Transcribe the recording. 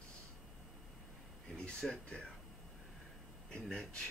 And he sat there in that chair.